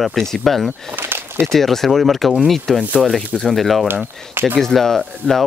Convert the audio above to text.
Principal, ¿no? Este reservorio marca un hito en toda la ejecución de la obra, ¿no? Ya que es la